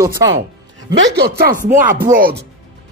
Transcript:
Your town. Make your town small abroad.